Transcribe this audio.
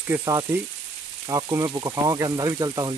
के साथ ही आपको मैं गुफाओं के अंदर भी चलता हूँ।